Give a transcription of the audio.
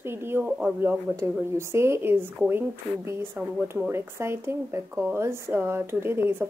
Video or vlog, whatever you say, is going to be somewhat more exciting because today there is a